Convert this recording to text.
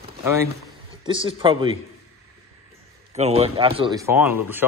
I mean, this is probably going to work absolutely fine, a little shop.